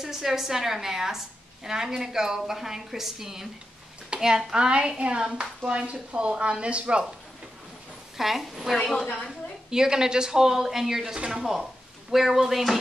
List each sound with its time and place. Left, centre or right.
0.0 s a woman's voice: centre; by 7.1 s right
8.2 s a woman's voice: centre